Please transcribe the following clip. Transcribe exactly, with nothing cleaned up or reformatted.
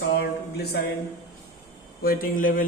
Salt, glycerin, wetting level.